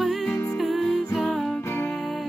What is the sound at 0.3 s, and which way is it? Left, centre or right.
Music, left.